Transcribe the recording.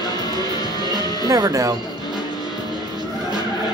You never know.